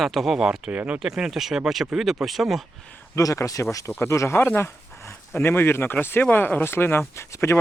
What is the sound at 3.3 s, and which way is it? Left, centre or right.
Speech, left.